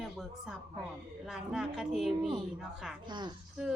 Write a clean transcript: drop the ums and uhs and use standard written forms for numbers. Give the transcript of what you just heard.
เบิกทรัพย์พร้อมลานนาคเทวีเนาะค่ะ ค่ะ คือ